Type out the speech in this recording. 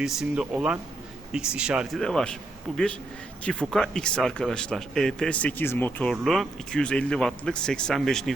Serisinde olan X işareti de var. Bu bir Kifuka X arkadaşlar. EP8 motorlu 250 wattlık 85.